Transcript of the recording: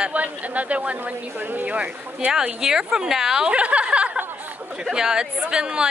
Another one when you go to New York. Yeah, a year from now. Yeah, it's been like.